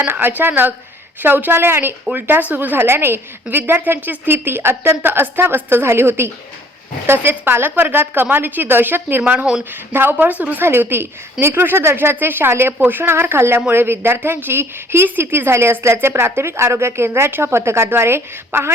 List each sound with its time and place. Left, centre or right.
0.1 s a woman's voice: right